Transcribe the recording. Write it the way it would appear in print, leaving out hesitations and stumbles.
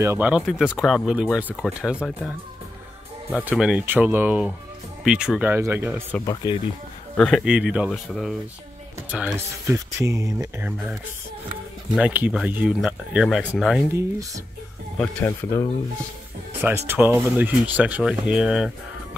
But I don't think this crowd really wears the Cortez like that. Not too many Cholo Beach guys, I guess. $1.80 or $80 for those. Size 15 Air Max Nike by You Air Max 90s. $110 for those. Size 12 in the huge section right here.